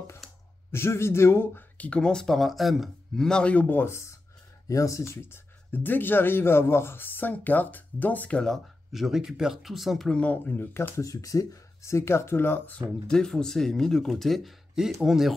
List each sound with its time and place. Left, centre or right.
0.7 s speech: left
1.8 s speech: left; by 2.9 s centre
3.2 s speech: centre
3.5 s speech: left
3.8 s speech: left
4.7 s speech: left
5.1 s speech: left
5.7 s speech: left
8.9 s speech: centre
10.0 s speech: left
10.3 s speech: left
10.8 s speech: left
13.1 s speech: centre
15.0 s speech: centre